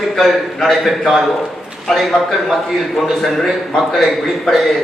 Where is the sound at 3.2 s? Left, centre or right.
Centre.